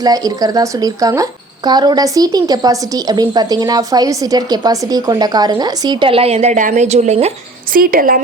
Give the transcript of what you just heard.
இருக்கிறதா சொல்லியிருக்காங்க. காரோட சீட்டிங் கெப்பாசிட்டி அப்படின்னு பார்த்தீங்கன்னா 5 சீட்டர் கெப்பாசிட்டி கொண்ட காருங்க. சீட்டெல்லாம் எந்த டேமேஜும் இல்லைங்க. சீட் எல்லாமே.